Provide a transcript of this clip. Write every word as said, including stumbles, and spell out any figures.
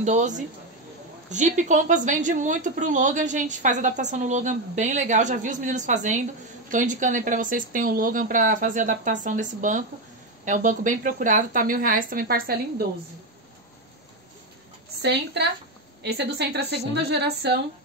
doze. Jeep Compass vende muito pro Logan, gente. Faz adaptação no Logan bem legal. Já vi os meninos fazendo. Tô indicando aí pra vocês que tem o Logan pra fazer a adaptação desse banco. É um banco bem procurado, tá mil reais, também parcela em doze. Sentra. Esse é do Sentra segunda geração.